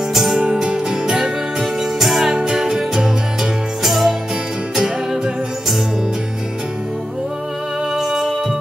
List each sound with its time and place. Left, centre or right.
0.1 s music: centre
0.4 s music: centre
2.3 s music: centre
4.7 s music: centre
7.9 s music: centre